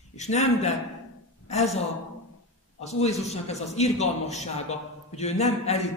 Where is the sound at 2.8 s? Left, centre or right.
Centre.